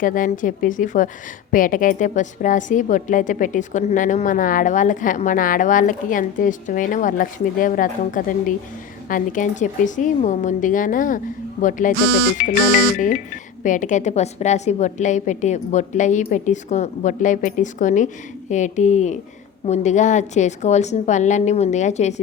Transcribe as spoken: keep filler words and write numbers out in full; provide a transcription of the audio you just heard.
కదా అని చెప్పేసి పీటకైతే పసుపు రాసి బొట్లు అయితే పెట్టేసుకుంటున్నాను. మన ఆడవాళ్ళకి మన ఆడవాళ్ళకి ఎంతో ఇష్టమైన వరలక్ష్మీదేవి వ్రతం కదండి. అందుకే అని చెప్పేసి ముందుగాన బొట్లు అయితే పెట్టేసుకున్నానండి. పీటకైతే పసుపు రాసి బొట్లు అవి పెట్టి బొట్లు అవి పెట్టేసుకో బొట్లు అవి పెట్టేసుకొని ఏటి ముందుగా చేసుకోవాల్సిన పనులన్నీ ముందుగా చేసి.